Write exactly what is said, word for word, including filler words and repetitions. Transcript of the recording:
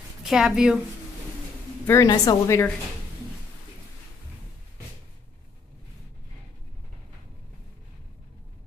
Cab view. Very nice elevator.